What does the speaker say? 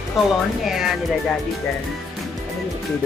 Colonia nila Daddy Dan. Ano yung